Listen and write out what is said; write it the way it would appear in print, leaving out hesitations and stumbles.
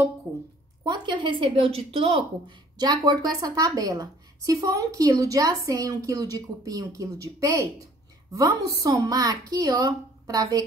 Quanto que ele recebeu de troco de acordo com essa tabela? Se for 1 quilo de acém, 1 quilo de cupim, 1 quilo de peito, vamos somar aqui, ó, para ver.